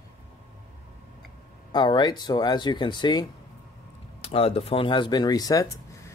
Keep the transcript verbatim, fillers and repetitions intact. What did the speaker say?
All right, so as you can see, uh, the phone has been reset.